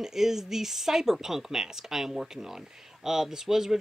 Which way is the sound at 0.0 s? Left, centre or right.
Centre.